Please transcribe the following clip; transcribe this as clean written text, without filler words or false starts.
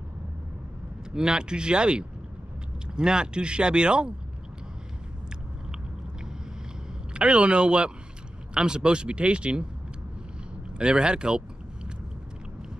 Not too shabby. Not too shabby at all. I really don't know what I'm supposed to be tasting. I never had a kelp.